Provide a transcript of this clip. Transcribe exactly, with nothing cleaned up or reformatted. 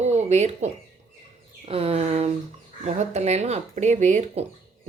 வேர்க்கும், முகத்துலலாம் அப்படியே வேர்க்கும்.